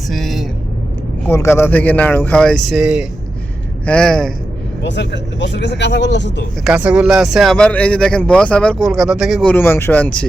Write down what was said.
কলকাতা থেকে নাড়ু খাওয়াইছে। হ্যাঁ, বসের কাছে কাঁচাগোল্লা আছে তো? কাঁচাগোল্লা আছে। আবার এই যে দেখেন বস আবার কলকাতা থেকে গরু মাংস আনছে।